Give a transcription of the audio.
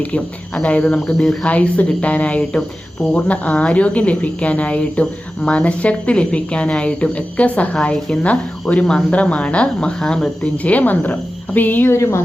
അതായത് നമുക്ക് ദീർഘായുസ് കിട്ടാനായിട്ടും പൂർണ്ണ ആരോഗ്യം ലഭിക്കാനായിട്ടും മനഃശക്തി ലഭിക്കാനായിട്ടും ഒക്കെ സഹായിക്കുന്ന ഒരു മന്ത്രമാണ് മഹാമൃത്യുഞ്ജയ മന്ത്രം. അപ്പോൾ ഈ ഒരു